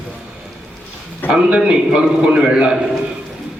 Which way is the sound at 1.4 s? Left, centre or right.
Centre.